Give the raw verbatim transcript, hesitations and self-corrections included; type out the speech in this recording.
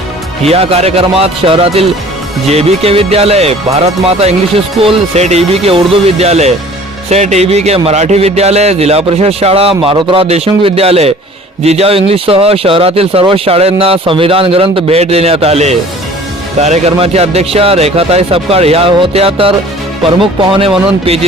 या कार्यक्रमात शहरातील जे बी के विद्यालय, भारत माता इंग्लिश स्कूल, सेठ ई बी के उर्दू विद्यालय, सेठ ई बी के मराठी विद्यालय, जिल्हा परिषद शाळा, मारोतराव देशमुख विद्यालय, जिजाऊ इंग्लिशसह शहरातील सर्व शाळांना संविधान ग्रंथ भेट देण्यात आले. कार्यक्रमाची अध्यक्षा रेखाताई सपकाळ या होत्या, तर प्रमुख पाहुणे म्हणून पी जी.